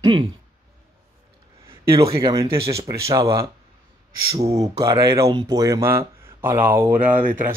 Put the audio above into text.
Y lógicamente se expresaba, su cara era un poema a la hora de